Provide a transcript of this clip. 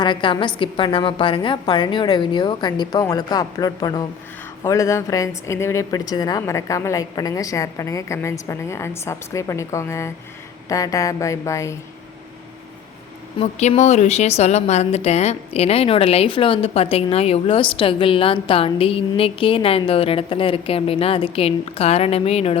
மறக்காமல் ஸ்கிப் பண்ணாமல் பாருங்கள். பழனியோட வீடியோ கண்டிப்பாக உங்களுக்கு அப்லோட் பண்ணுவோம். அவ்வளோதான் ஃப்ரெண்ட்ஸ். இந்த வீடியோ பிடிச்சதுன்னா மறக்காமல் லைக் பண்ணுங்கள், ஷேர் பண்ணுங்கள், கமெண்ட்ஸ் பண்ணுங்கள் அண்ட் சப்ஸ்கிரைப் பண்ணிக்கோங்க. Tata, bye bye. முக்கியமாக ஒரு விஷயம் சொல்ல மறந்துட்டேன். ஏன்னா என்னோடய லைஃப்பில் வந்து பார்த்திங்கன்னா எவ்வளோ ஸ்ட்ரகிள்லாம் தாண்டி இன்றைக்கே நான் இந்த ஒரு இடத்துல இருக்கேன் அப்படின்னா அதுக்கு என் காரணமே என்னோடய.